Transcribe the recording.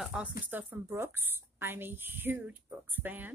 Awesome stuff from Brooks. I'm a huge Brooks fan.